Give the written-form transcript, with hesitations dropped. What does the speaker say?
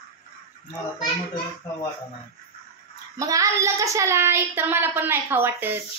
मला तर मटणच खाऊ वाटा नाही. मग आणलं कशाला? एक तर मला पण नाही खाऊ वाटत.